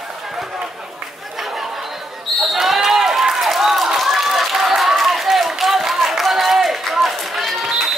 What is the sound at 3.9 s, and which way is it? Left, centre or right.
Run, centre.